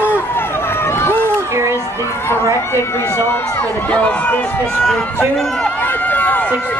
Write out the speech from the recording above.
Here is the corrected results for the girls discus group 2. 6.